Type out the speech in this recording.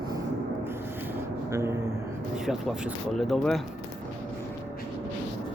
Światła wszystko LEDowe.